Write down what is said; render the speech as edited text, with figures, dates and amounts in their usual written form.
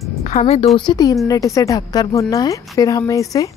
हमें 2 से 3 मिनट इसे ढककर भुनना है। फिर हमें इसे